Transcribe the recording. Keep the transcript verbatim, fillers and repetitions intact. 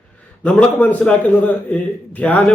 നമ്മളൊക്കെ മനസ്സിലാക്കുന്നത് ഈ ധ്യാനം.